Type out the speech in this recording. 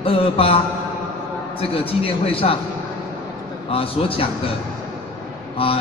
228这个纪念会上所讲的。